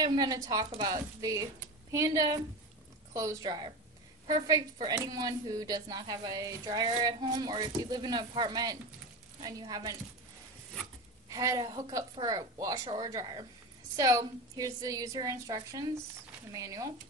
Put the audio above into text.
I'm going to talk about the Panda clothes dryer. Perfect for anyone who does not have a dryer at home, or if you live in an apartment and you haven't had a hookup for a washer or dryer. So here's the user instructions, the manual.